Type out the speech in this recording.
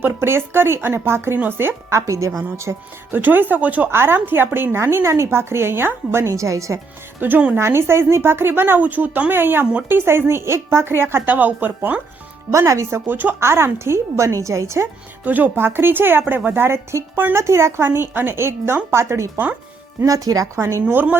ઉપર પ્રેસ કરી અને ભાખરીનો શેપ આપી દેવાનો છે. તો જોઈ શકો છો, આરામથી આપણી નાની નાની ભાખરી અહીંયા બની જાય છે. તો જો હું નાની સાઈઝની ભાખરી બનાવું છું, તમે અહીંયા મોટી સાઈઝની એક ભાખરી આખા તવા ઉપર પણ બનાવી શકો છો, આરામથી બની જાય છે. તો જો ભાખરી છે એ આપણે વધારે થીક પણ નથી રાખવાની અને એકદમ પાતળી પણ નથી રાખવાની, નોર્મલ.